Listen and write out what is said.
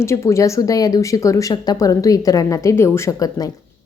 पूजासुद्धा या दिवशी करू शकता, परंतु इतरांना ते देऊ शकत नाही.